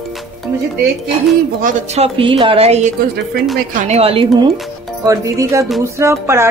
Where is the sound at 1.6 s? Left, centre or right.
Right.